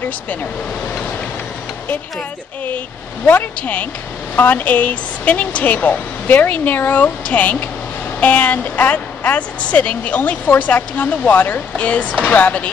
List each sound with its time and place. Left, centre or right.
3.3 s a woman's voice: left